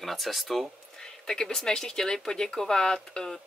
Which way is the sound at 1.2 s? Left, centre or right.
Centre.